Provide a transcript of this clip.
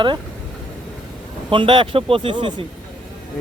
Honda 125 CC.